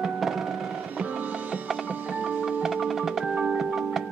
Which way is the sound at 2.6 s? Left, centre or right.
Centre.